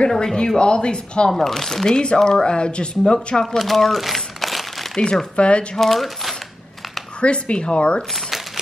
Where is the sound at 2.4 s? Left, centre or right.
Left.